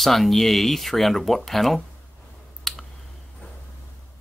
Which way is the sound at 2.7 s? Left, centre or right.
Centre.